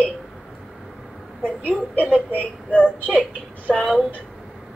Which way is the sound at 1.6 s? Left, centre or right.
Left.